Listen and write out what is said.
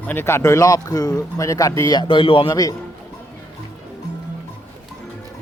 บรรยากาศโดยรอบคือบรรยากาศดีอะโดยรวมนะพี่